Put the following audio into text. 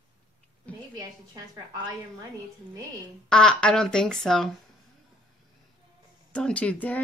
Maybe I should transfer all your money to me. I don't think so. Don't you dare.